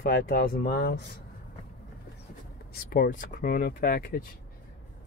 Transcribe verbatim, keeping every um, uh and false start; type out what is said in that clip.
Five thousand miles. Sports Chrono package.